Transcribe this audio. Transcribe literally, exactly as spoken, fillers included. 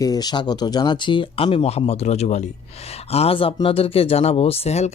স্বাগত জানাচ্ছি। আমি মোহাম্মদ রজব আলী। আজ আপনাদেরকে জানাবো সেহেল।